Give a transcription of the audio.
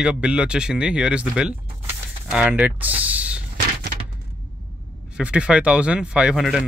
Bill వచ్చేసింది. Here is the bill and it's 55,500.